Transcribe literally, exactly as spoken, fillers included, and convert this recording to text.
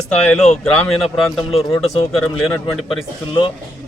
స్థాయిలో గ్రామీణ ప్రాంతంలో రోడ్డు సౌకర్యం లేనటువంటి పరిస్థితుల్లో.